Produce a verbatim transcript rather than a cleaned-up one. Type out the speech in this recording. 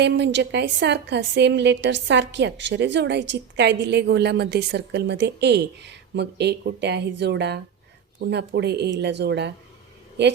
Same म्हणजे काय? सारखा. सेम लेटर, सारखी अक्षरे जोडायची. काय दिले गोलामध्ये, सर्कलमध्ये? ए. मग ए कुठे आहे? जोडा. पुन्हा पुढे एला जोडा. या.